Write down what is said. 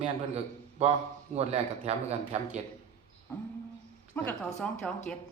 แม่นเพิ่นก็บ่งวดแรกก็แถมเหมือนกันแถม7 มันก็เข้า227